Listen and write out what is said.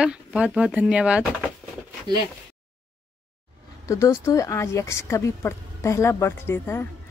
बहुत बहुत धन्यवाद। ले। तो दोस्तों आज यक्ष का भी पहला बर्थडे था।